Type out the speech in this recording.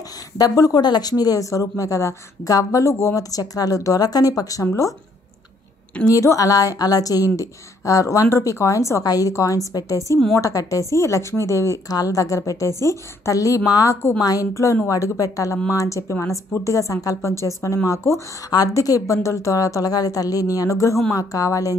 డబ్బులు కూడా లక్ష్మీదేవి స్వరూపమే కదా. గవ్వలు గోమతి చక్రాలు దొరకని పక్షంలో మీరు అలా చేయండి. 1 రూపీ కాయిన్స్ ఒక 5 కాయిన్స్ పెట్టేసి మూట కట్టేసి లక్ష్మీదేవి కాళ్ళ దగ్గర పెట్టేసి, తల్లి మాకు మా ఇంట్లో నువ్వు అడుగు పెట్టాలమ్మా అని చెప్పి మనస్ఫూర్తిగా సంకల్పం చేసుకొని మాకు ఆర్థిక ఇబ్బందులు తొలగాలి తల్లి, నీ అనుగ్రహం మాకు కావాలి అని.